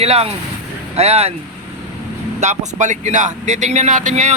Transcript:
Lang. Ayan. Tapos balik nyo na. Titingnan natin ngayon.